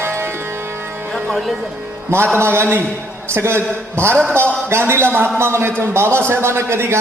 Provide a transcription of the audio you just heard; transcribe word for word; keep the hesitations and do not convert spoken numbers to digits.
महात्मा गांधी, सगळं भारत बा- गांधीला महात्मा म्हणायचं, पण बाबासाहेबांना कधी.